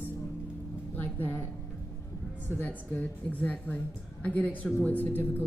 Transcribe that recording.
Like that. So that's good, exactly. I get extra points for difficult.